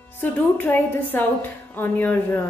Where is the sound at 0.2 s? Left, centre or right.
Left.